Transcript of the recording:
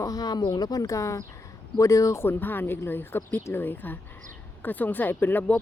5 โมงแล้วเพิ่นก็บ่ได้คนผ่านอีกเลย ก็ปิดเลยค่ะ ก็สงสัยเป็นระบบ